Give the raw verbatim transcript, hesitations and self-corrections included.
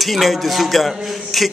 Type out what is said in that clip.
Teenagers who got kicked.